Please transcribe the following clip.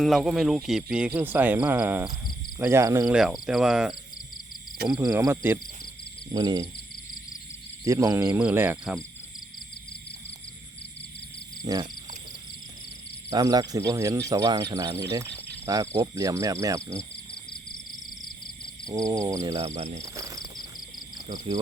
เราก็ไม่รู้กี่ปีคือใส่มา ระยะหนึ่งแล้ว แต่ว่า ผมเพิ่งเอามาติด มื้อนี้ ติดหมองนี้มื้อแรกครับ เนี่ย ตามหลักสิบ่เห็นสว่างขนาดนี้เด้ ตากบเหลี่ยมแมบๆนี่ โอ้ นี่ล่ะบัดนี้ ก็ถือ